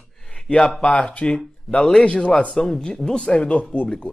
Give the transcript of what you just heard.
e a parte da legislação do servidor público.